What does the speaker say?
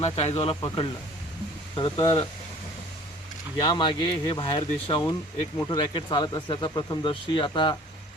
चाळीसगावला पकडलं. खरं तर यामागे हे बाहेर देशाहून एक मोठं रॅकेट चालत असल्याचा प्रथमदर्शी आता.